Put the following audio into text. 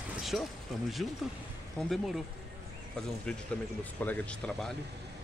Fechou? Tamo junto? Então demorou. Fazer uns vídeos também com meus colegas de trabalho.